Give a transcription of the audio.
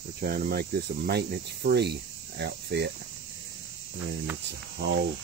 We're trying to make this a maintenance-free outfit, and it's all